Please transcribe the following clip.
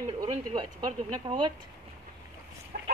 القرون دلوقتي برضو هناك اهوت.